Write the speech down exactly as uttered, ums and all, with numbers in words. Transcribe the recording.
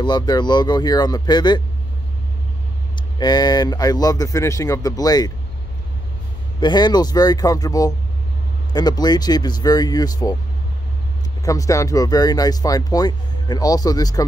I love their logo here on the pivot, and I love the finishing of the blade. The handle's very comfortable and the blade shape is very useful. It comes down to a very nice fine point, and also this comes